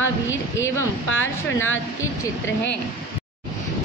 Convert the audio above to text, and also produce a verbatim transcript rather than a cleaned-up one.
महावीर एवं पार्श्वनाथ के चित्र हैं।